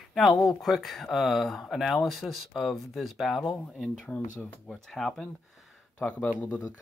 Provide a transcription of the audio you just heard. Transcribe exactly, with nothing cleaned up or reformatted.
Now, a little quick uh, analysis of this battle in terms of what's happened. Talk about a little bit of the